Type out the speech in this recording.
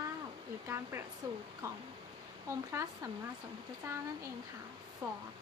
หรือการประสูติของ องค์พระสัมมาสัมพุทธเจ้านั่นเองค่ะ Fourth.